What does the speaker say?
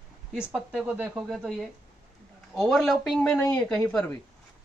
इस पत्ते को देखोगे तो ये ओवरलैपिंग में नहीं है कहीं पर भी।